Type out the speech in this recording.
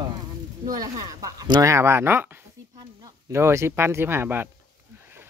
หน่วยละ 5 บาท หน่วย 5 บาทเนาะ 10 พันเนาะ โดย 10 พัน 15 บาท